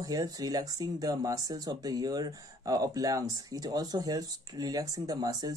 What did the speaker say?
Helps relaxing the muscles of the ear of lungs. It also helps relaxing the muscles.